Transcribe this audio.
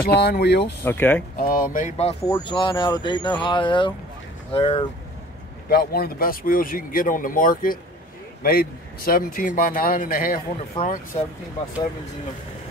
Line wheels. Okay. Made by Forgeline out of Dayton, Ohio. They're about one of the best wheels you can get on the market. Made 17 by 9.5 on the front, 17 by 7s in the